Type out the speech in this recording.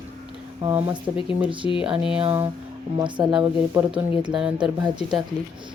मस्तपैकी मिरची आणि मसाला वगैरे परतून घेतला, नंतर भाजी टाकली.